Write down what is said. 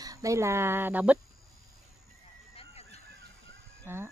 Đây là đào bích. Đó.